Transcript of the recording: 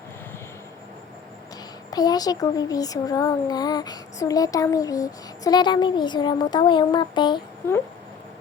ဘုရားရှိခိုးပြီးပြီဆိုတော့ငါဆုလဲတောင်းမိပြီ။ဆုလဲတောင်းမိပြီဆိုတော့မုန့်သွားဝယ်ဦးမပဲဟမ်။